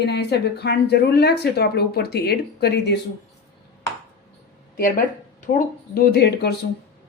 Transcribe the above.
એના હિસાબે ખાંડ જરૂર લાગશે તો આપણે ઉપરથી એડ કરી દઈશું. ત્યારબાદ થોડુંક દૂધ એડ કરશું.